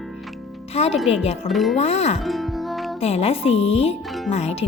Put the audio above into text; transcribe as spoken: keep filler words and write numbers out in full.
ถ้าเด็กๆอยากรู้ว่า แต่ละสีหมายถึง